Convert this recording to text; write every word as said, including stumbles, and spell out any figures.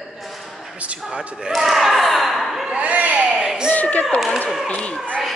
It was too hot today. You should get the ones with beads.